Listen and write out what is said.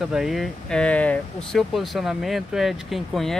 Adair, o seu posicionamento é de quem conhece.